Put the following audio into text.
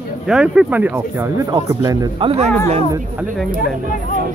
Ja, jetzt sieht man die auch, ja. Die wird auch geblendet. Alle werden geblendet, alle werden geblendet.